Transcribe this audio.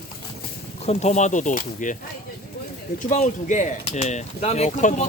큰 토마토도 2개. 배추방울 2개. 예. 그 다음에 큰 토마토.